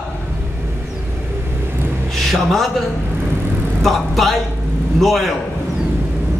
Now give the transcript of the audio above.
Chamada Papai Noel.